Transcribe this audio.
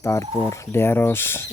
তারপর ঢেঁড়স।